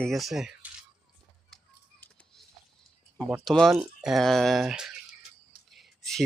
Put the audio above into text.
ঠিক আছে। বর্তমান।